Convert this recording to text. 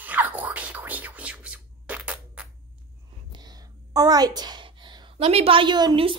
All right, let me buy you a new.